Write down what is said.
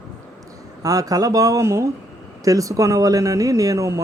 ఆ కల భావము తెలుసుకొనవలెనని నేను.